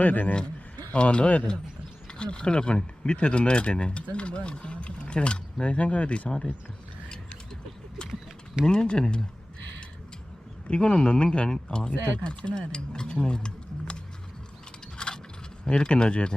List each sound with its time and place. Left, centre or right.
0.0 s speech: left
0.9 s speech: left
8.7 s speech: left
10.8 s speech: left
14.9 s a sound: left
15.6 s speech: left